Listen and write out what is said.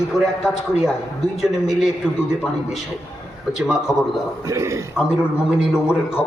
করে এক কাজ করি, আয় দুইজনে মিলে একটু দুধে পানি মেশাই। বলছে মা খবরদার, আমিরুল মুমিনিন ওমরের খবর।